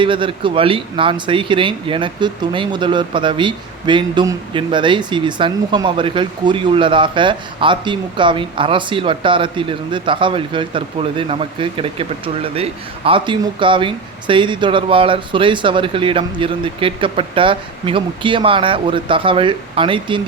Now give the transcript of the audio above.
செய்வதற்கு வழி நான் செய்கிறேன், எனக்கு துணை முதல்வர் பதவி வேண்டும் என்பதை சி.வி. சண்முகம் அவர்கள் கூறியுள்ளதாக அதிமுகவின் அரசியல் வட்டாரத்திலிருந்து தகவல்கள் தற்பொழுது நமக்கு கிடைக்கப்பெற்றுள்ளது. அதிமுகவின் செய்தி தொடர்பாளர் சுரேஷ் அவர்களிடம் இருந்து கேட்கப்பட்ட மிக முக்கியமான ஒரு தகவல், அனைத்திந்திய.